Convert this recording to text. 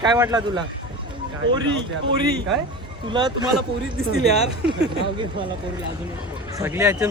काय वाटला तुला? पोरी पोरी. काय? तुला तुम्हाला पोरीच दिसतील यार. सगळे.